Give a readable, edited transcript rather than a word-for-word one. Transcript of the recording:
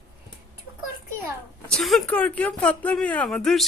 Çok korkuyorum. Çok korkuyorum, patlamıyor ama dur.